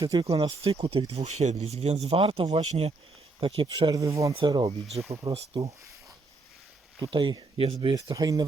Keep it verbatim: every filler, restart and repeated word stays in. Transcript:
Tylko na styku tych dwóch siedlisk, więc warto właśnie takie przerwy w łące robić, że po prostu tutaj jest, jest trochę inne.